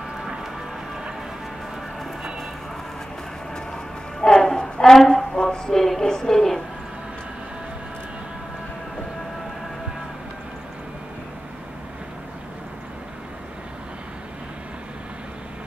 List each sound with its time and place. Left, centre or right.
3.7 s music: centre
4.7 s a woman's voice: centre